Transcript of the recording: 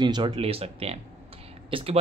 Screenshot ले सकते हैं। इसके बाद।